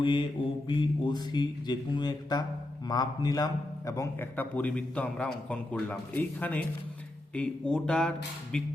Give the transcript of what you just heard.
OB, OC যে কোনো একটা মাপ নিলাম এবং একটা পরিবৃত্ত আমরা অঙ্কন করলাম। এইখানে এই ওটার বৃত্ত।